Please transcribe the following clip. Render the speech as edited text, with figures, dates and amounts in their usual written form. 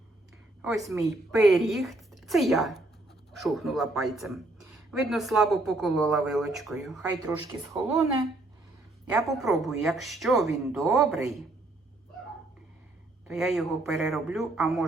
Ось мій пиріг. Це я шухнула пальцем. Видно, слабо поколола вилочкою. Хай трошки схолоне. Я попробую, якщо він добрий, то я його перероблю, а може.